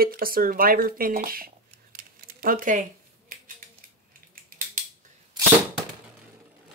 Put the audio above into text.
With a survivor finish. Okay.